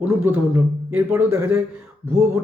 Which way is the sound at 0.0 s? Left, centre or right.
Centre.